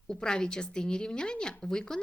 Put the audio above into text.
У правій частині рівняння виконано.